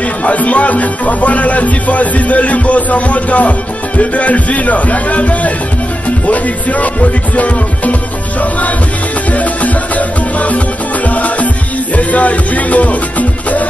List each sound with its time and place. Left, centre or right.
0.2 s speech: left
9.3 s music: left
12.0 s speech: left